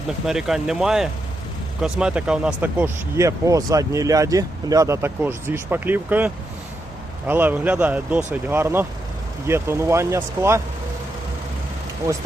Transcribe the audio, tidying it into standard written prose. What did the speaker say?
Жодних нарікань немає. Косметика у нас також є по задній ляді. Ляда також зі шпаклівкою. Але виглядає досить гарно. Є тонування скла. Ось.